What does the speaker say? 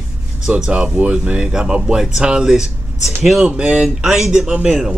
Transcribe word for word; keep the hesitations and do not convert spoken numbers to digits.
So top boys, man. Got my boy Timeless Tim, man. I ain't did my man in a